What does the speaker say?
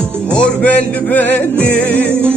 Hor belli belli.